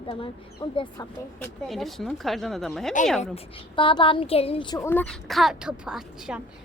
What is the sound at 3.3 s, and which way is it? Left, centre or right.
A child's voice, left.